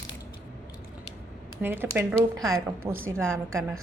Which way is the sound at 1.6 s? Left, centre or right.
Centre.